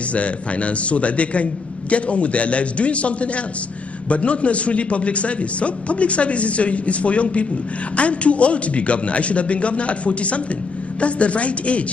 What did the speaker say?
Finance so that they can get on with their lives doing something else, but not necessarily public service. So public service is for young people. I'm too old to be governor. I should have been governor at 40-something. That's the right age.